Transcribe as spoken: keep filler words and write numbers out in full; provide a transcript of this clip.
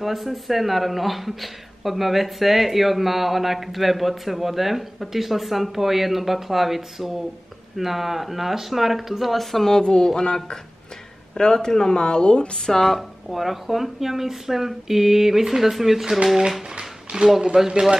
Sam se, naravno, odmah ve ce i odmah onak dve boce vode. Otišla sam po jednu baklavicu na Našmarkt. Uzela sam ovu onak relativno malu sa orahom, ja mislim. I mislim da sam jučer u vlogu baš bila